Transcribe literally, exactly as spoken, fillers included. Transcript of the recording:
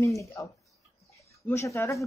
منك قوي، ومش هتعرفي.